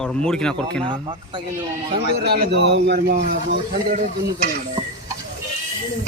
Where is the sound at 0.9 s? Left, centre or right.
Centre.